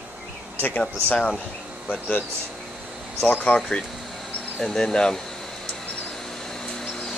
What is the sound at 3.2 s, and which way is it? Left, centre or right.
Speech, left.